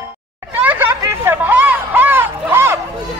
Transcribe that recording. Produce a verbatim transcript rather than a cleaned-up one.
Zapisem hop, hop, hop!